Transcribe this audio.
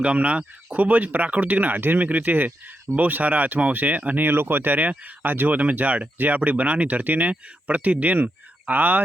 ગામના ખૂબ જ પ્રાકૃતિક અને આધ્યાત્મિક રીતે બહુ સારા આત્માઓ છે. અને એ લોકો અત્યારે આ જુઓ તમે ઝાડ, જે આપણી બનાની ધરતીને પ્રતિદિન આ.